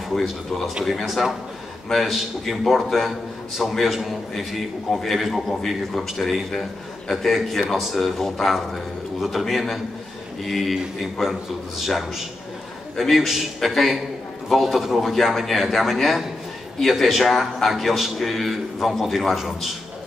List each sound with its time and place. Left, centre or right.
0.1 s a man's voice: centre